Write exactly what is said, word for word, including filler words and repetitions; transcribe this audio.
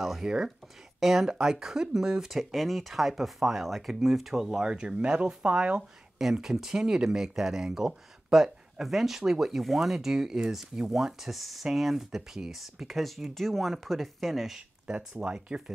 Here. And I could move to any type of file. I could move to a larger metal file and continue to make that angle, but eventually what you want to do is you want to sand the piece because you do want to put a finish that's like your